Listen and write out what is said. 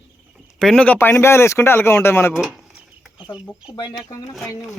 పెన్నుగా పైన బ్యాగులు వేసుకుంటే అలక ఉంటుంది మనకు. అసలు బుక్ బయట ఎక్కగానే పైన.